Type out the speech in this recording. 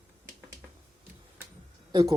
Eko.